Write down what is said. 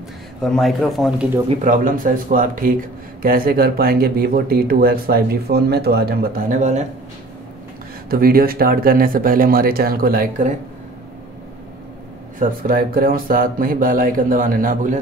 और माइक्रोफोन की जो भी प्रॉब्लम्स है इसको आप ठीक कैसे कर पाएंगे Vivo T2X 5G phone में, तो आज हम बताने वाले हैं। तो वीडियो स्टार्ट करने से पहले हमारे चैनल को लाइक करें, सब्सक्राइब करें और साथ में ही बेल आइकन दबाना ना भूलें।